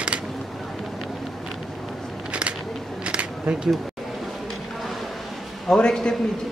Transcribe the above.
Thank you. और एक step नीचे।